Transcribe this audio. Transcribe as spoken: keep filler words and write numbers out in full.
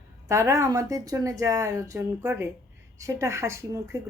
তারা আমাদের জন্য যা আয়োজন করে সেটা হাসি মুখে।